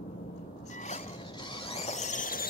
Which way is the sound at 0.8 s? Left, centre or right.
Left.